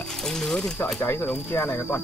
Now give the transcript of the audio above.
Ống nứa thì sợ cháy rồi, ống tre này nó toàn.